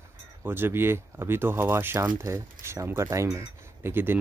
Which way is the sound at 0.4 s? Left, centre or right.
Right.